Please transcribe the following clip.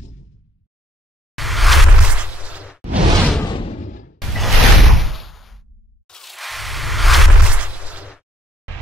(no speech)